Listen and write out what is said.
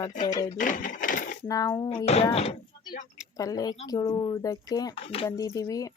ಮಾಡ್ತಾ ಇರೋದು. ನಾವು ಈಗ ಪಲ್ಯ ಕೀಳುವುದಕ್ಕೆ ಬಂದಿದ್ದೀವಿ.